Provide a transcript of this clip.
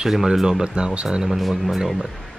Actually, malulobat na ako. Sana naman huwag malobat.